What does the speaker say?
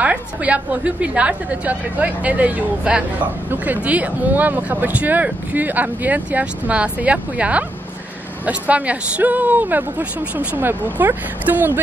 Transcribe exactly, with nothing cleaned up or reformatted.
Po ja po hypi lart edhe t'jua tregoj edhe juve. Nuk e di, mua më ka pëlqyer ky ambient jashtë mase. Ja ku jam. Është pamja shumë e bukur, shumë shumë shumë e bukur. Këtu mund.